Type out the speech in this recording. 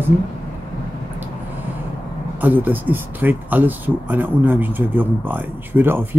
Also das trägt alles zu einer unheimlichen Verwirrung bei. Ich würde auf